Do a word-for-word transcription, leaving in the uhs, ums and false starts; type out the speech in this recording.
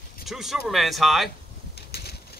Two Supermans high.